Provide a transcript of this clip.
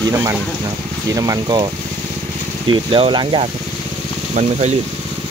สีน้ำมันนะครับสีน้ำมันก็ จืดแล้วล้างยากครับ มันไม่ค่อยลื่น